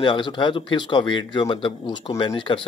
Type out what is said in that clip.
आगे से उठाया तो फिर उसका वेट जो मतलब उसको मैनेज कर।